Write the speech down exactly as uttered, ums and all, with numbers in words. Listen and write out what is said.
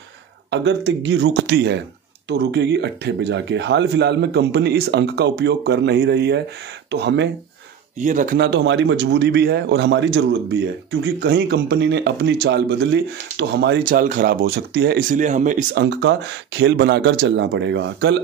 अगर तिग्गी रुकती है तो रुकेगी अट्ठे पे जाके। हाल फिलहाल में कंपनी इस अंक का उपयोग कर नहीं रही है, तो हमें ये रखना तो हमारी मजबूरी भी है और हमारी ज़रूरत भी है, क्योंकि कहीं कंपनी ने अपनी चाल बदली तो हमारी चाल ख़राब हो सकती है, इसलिए हमें इस अंक का खेल बनाकर चलना पड़ेगा। कल।